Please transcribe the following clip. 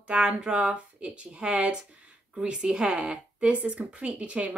Dandruff, itchy head, greasy hair. This has completely changed.